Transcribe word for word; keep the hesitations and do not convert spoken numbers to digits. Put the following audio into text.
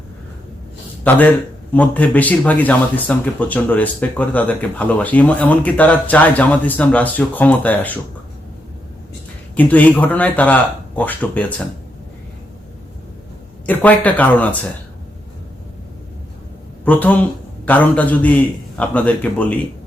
তাদের মধ্যে বেশিরভাগই জামাত ইসলামকে প্রচন্ড রেসপেক্ট করে, তাদেরকে ভালোবাসে, এমনকি তারা চায় জামাত ইসলাম রাষ্ট্রীয় ক্ষমতায় আসুক। কিন্তু এই ঘটনায় তারা কষ্ট পেয়েছেন। এর কয়েকটা কারণ আছে। প্রথম কারণটা যদি আপনাদেরকে বলি।